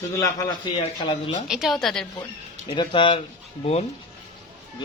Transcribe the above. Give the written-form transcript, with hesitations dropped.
শুধু লাফালাফি আর খেলাধুলা। এটাও তাদের বোন। এটা তার বোন।